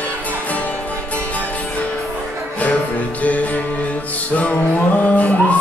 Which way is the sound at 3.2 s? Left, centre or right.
Left.